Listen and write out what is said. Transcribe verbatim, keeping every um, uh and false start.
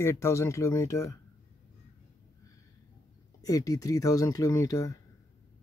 Eight thousand kilometer, eighty-three thousand kilometer.